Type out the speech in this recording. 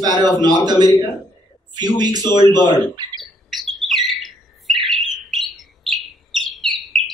Sparrow of North America, few weeks old bird.